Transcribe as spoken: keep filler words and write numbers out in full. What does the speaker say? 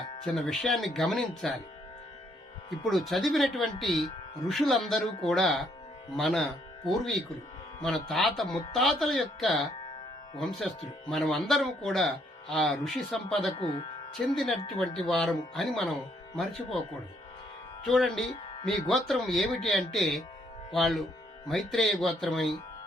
చిన్న విషయాన్ని గమనించాలి. ఇప్పుడు చదివినటువంటి ఋషులందరూ కూడా మన పూర్వీకులు, మన తాత ముత్తాతల యొక్క వంశస్థులు. మనం అందరం కూడా ఆ ఋషి సంపదకు చెందినటువంటి వారము అని మనం మర్చిపోకూడదు. చూడండి, మీ గోత్రం ఏమిటి అంటే వాళ్ళు మైత్రేయ గోత్రమని.